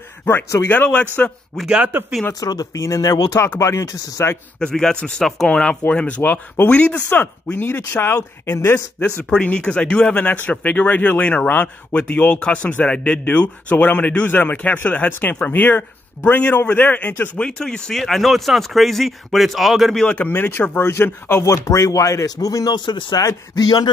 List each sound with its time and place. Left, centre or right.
0.2 s speech: left
1.2 s speech: left
1.9 s speech: right
2.4 s speech: left
3.5 s speech: left
4.6 s speech: centre
7.1 s speech: left
9.3 s speech: centre
17.4 s speech: centre
20.2 s speech: left
21.5 s speech: left